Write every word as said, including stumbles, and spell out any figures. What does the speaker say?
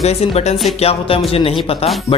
Guys in button से क्या होता है मुझे नहीं पता, बट।